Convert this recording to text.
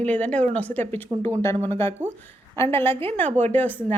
లేదంటే ఎవరైనా వస్తే తెప్పించుకుంటూ ఉంటాను మునగాకు. అండ్ అలాగే నా బర్త్డే వస్తుంది.